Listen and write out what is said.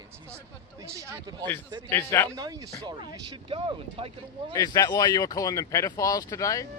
These stupid hypotheticals. I know you're sorry. You should go and take it away. Is that why you were calling them pedophiles today?